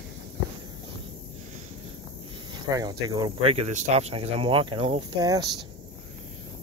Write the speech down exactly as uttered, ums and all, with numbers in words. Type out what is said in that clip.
Probably gonna take a little break at this stop sign because I'm walking a little fast.